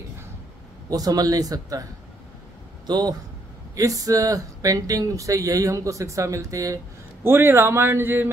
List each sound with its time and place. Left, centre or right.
0.8 s a man's voice: right
3.7 s speech: right
7.2 s speech: right